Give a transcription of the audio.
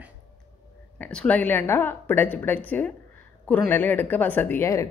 சுளகிலேண்டா பிடைச்சி பிடைச்சி குறுநிலை எடுக்க வசதியாக இருக்கும்.